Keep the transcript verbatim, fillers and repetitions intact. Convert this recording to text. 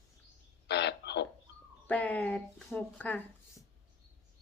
แปดหก แปดหกค่ะ